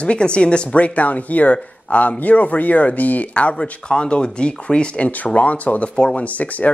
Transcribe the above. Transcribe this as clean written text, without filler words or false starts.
As we can see in this breakdown here, year over year, the average condo decreased in Toronto, the 416